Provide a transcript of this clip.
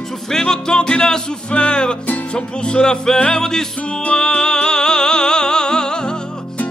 Souffrir autant qu'il a souffert, sans pour cela faire d'histoire.